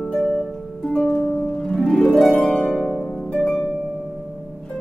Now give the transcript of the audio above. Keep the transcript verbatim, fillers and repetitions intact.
(no speech)